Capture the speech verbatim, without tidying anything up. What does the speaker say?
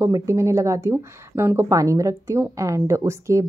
मिट्टी में नहीं लगाती हूँ, मैं उनको पानी में रखती हूँ। एंड उसके।